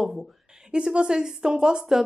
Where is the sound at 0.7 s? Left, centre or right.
Right.